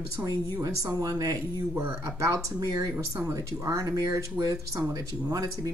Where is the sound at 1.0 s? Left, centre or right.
Right.